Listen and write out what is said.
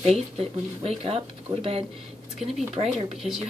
Faith that when you wake up, go to bed, it's going to be brighter because you